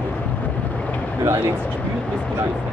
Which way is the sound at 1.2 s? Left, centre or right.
Right.